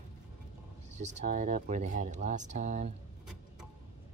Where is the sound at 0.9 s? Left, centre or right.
Right.